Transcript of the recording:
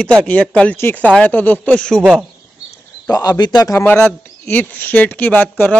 तक ये कल चिक्स आया था दोस्तों सुबह, तो अभी तक हमारा इस शेड की बात कर रहा।